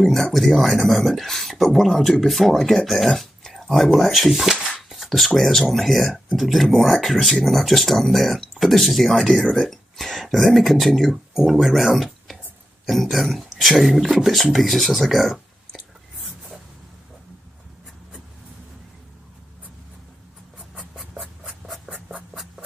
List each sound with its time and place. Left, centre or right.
0.0 s speech: centre
20.9 s a sound: centre
21.8 s writing: centre